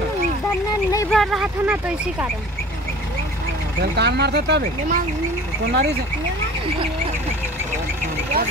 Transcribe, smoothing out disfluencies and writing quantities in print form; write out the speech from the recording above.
धन्य नहीं भर रहा था ना, तो इसी कारण। तेल कान मारता तबे? कोन मारिस?